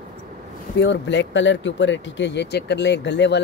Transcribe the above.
Pure black colour के ऊपर है, ठीक है। ये चेक कर लें, गले वाला।